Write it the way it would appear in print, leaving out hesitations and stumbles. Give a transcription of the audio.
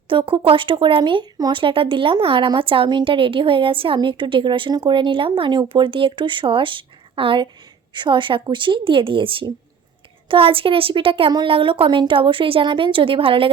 তো খুব কষ্ট করে আমি মশলাটা দিলাম আর আমার চাউমিনটা রেডি হয়ে গেছে। আমি একটু ডেকোরেশন করে নিলাম, মানে উপর দিয়ে একটু সস আর শসা কুচি দিয়ে দিয়েছি। তো আজকের রেসিপিটা কেমন লাগলো কমেন্টে অবশ্যই জানাবেন। যদি ভালো লেগে